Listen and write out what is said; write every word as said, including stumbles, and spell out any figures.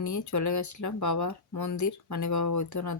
নিয়ে চলে গেছিলাম বাবার মন্দির, মানে বাবা বৈদ্যনাথ।